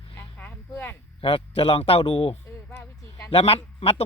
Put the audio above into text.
นะคะเพื่อน ครับจะลองเต้าดู เออว่าวิธีการ แล้วมัดตรง